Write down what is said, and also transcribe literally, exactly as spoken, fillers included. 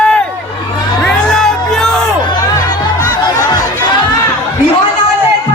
We love you! Iwan natin.